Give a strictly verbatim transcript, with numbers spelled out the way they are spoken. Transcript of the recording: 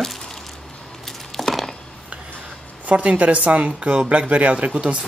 Foarte interesant că BlackBerry a trecut în